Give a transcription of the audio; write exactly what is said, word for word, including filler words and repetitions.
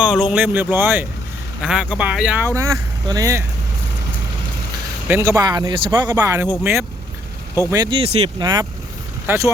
ลงเล่มเรียบร้อย นะฮะกระบะยาวนะ ตัวนี้ เป็นกระบะเนี่ยเฉพาะกระบะเนี่ยหกเมตร หกเมตรยี่สิบนะครับ ถ้าช่วง